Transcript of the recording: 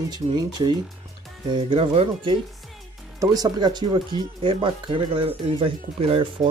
Recentemente aí, gravando, ok? Então esse aplicativo aqui é bacana, galera. Ele vai recuperar fotos.